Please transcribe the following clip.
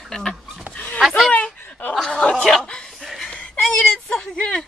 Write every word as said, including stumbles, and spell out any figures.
I said, oh, yeah. And you did so good.